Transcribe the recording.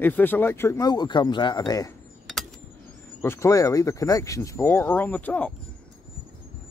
If this electric motor comes out of here. Because clearly the connections for it are on the top.